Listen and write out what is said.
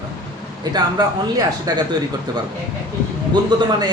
এটা আমরা অনলি 80 টাকা তৈরি করতে পারবো। গুণগত মানে।